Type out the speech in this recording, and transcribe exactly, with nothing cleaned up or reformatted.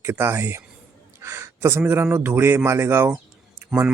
शक्यता आहे. तसं मित्रांनो, धुळे, मालेगाव, मनमाड.